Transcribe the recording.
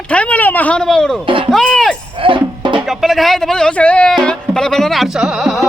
టైంలో మహానుభావుడు గప్పలకాయ పలపల.